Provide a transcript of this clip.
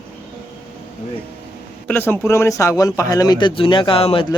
आपल्याला संपूर्णपणे सागवान पाहायला मिळतं जुन्या काळामधलं.